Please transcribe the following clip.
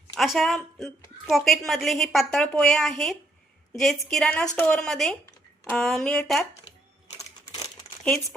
अशा पॉकेटमधले हे पातळ पोहे आहेत, जेच किराणा स्टोअरमध्ये मिळतात. हेच.